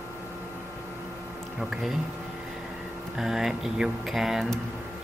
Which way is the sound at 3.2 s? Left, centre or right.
Centre.